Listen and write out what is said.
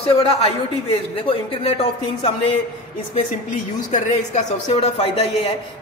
सबसे बड़ा IoT based, देखो internet of things हमने इसमें सिंपली यूज कर रहे हैं। इसका सबसे बड़ा फायदा ये है।